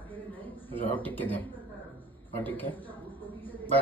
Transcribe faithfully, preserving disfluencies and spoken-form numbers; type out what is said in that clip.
ଆଉ ଟିକେ ଦେ, ଆଉ ଟିକେ।